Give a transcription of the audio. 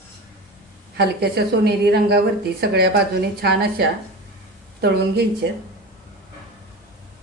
हलक्याशा सोनेरी रंगावरती सगळ्या बाजूने छान अशा तळून घ्यायच्या.